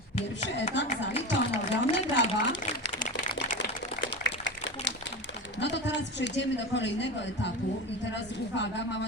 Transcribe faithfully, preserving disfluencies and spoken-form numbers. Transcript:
Pierwszy etap zaliczony, ogromne brawa. No to teraz przejdziemy do kolejnego etapu i teraz uwaga, mała.